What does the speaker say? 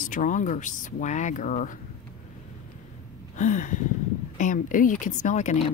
Stronger swagger. And ooh, you can smell like an